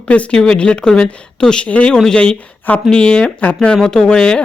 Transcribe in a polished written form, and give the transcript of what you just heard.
Page কীভাবে delete করবেন, তো সেই অনুযায়ী আপনি আপনার মতো করে।